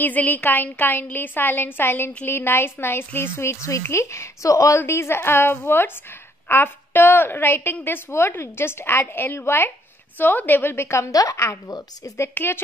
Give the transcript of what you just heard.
Easily, kind, kindly, silent, silently, nice, nicely, sweet, sweetly. So all these words, after writing this word, just add ly. So they will become the adverbs. Is that clear, children?